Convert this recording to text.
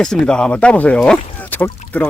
했습니다. 한번 따보세요. 저 들어.